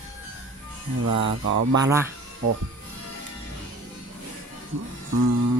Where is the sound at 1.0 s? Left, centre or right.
Right.